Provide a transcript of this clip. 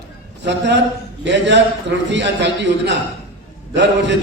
સતત 2003થી આ ચાલતી યોજના દર વર્ષે.